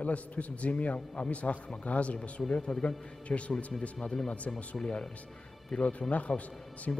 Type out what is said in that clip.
ყველასთვის მძიმეა ამის აღქმა, გააზრება სულიერად, რადგან ჯერ სულიწმინდის მადლი მათზე მოსული არ არის. პირველად რო ნახავს.